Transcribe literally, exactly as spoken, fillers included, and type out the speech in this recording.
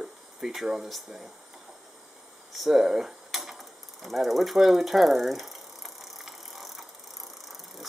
Feature on this thing. So, no matter which way we turn,